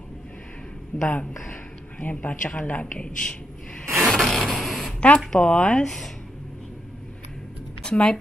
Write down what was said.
Bag. Ayan pa, tsaka luggage. Tapos, may